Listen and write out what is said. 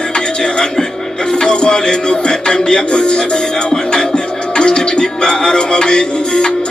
100. Cause for ball no pentem dia cause I be na one time. When you be deeper out of my way.